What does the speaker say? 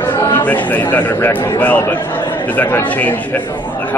You mentioned that he's not going to react to it well, but is that going to change how